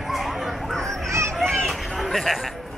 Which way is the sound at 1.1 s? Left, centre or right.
Right.